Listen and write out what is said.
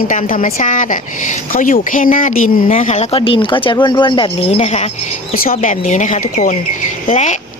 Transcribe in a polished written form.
ตามธรรมชาติอ่ะเขาอยู่แค่หน้าดินนะคะ แล้วก็ดินก็จะร่วนๆแบบนี้นะคะเขาชอบแบบนี้นะคะ ทุกคนและ